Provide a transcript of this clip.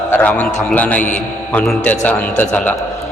रावण थांबला नाही म्हणून त्याचा अंत झाला.